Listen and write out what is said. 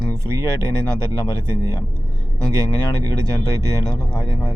നിങ്ങൾക്ക് ഫ്രീ ആയിട്ട് ഇതിനകത്തെല്ലാം പരസ്യം ചെയ്യാം. നിങ്ങൾക്ക് എങ്ങനെയാണ് ലീഡ് ജനറേറ്റ് ചെയ്യേണ്ടതെന്നുള്ള കാര്യങ്ങളെല്ലാം.